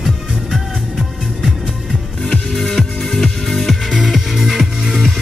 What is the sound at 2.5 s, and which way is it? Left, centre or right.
Music, centre.